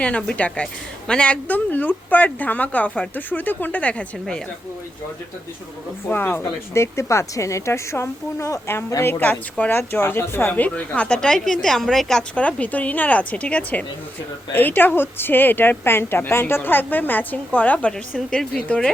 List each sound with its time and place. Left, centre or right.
0.0 s a woman's voice: centre
6.1 s a woman's voice: left; by 18.9 s centre